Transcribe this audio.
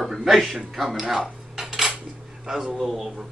Carbonation coming out. That was a little over.